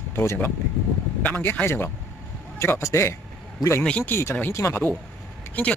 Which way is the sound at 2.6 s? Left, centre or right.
Left.